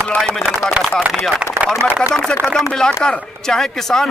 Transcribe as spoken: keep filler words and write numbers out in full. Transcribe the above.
लड़ाई में जनता का साथ दिया। और मैं कदम से कदम मिलाकर, चाहे किसान।